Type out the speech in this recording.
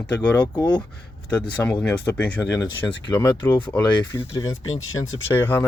Tego roku. Wtedy samochód miał 151 tysięcy kilometrów, oleje, filtry, więc 5000 przejechane.